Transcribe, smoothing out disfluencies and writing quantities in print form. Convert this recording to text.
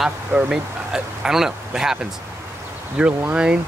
Or maybe, I don't know what happens. Your line